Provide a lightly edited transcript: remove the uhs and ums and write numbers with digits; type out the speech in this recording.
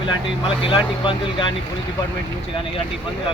ఇలాంటి మనకి ఎలాంటి ఇబ్బందులు కానీ పోలీస్ డిపార్ట్మెంట్ నుంచి కానీ ఎలాంటి ఇబ్బందులు.